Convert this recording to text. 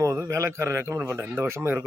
போது வேலைக்காரர் ரெக்கமெண்ட் பண்ணுறேன், இந்த வருஷமும் இருக்கட்டும்.